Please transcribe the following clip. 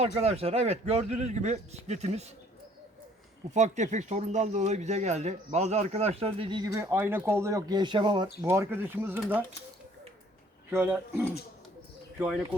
Arkadaşlar, evet, gördüğünüz gibi bisikletimiz ufak tefek sorundan dolayı bize geldi. Bazı arkadaşlar dediği gibi ayna kolda yok, gevşeme var. Bu arkadaşımızın da şöyle şu ayna kol.